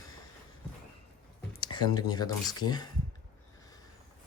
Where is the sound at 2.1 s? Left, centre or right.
Centre.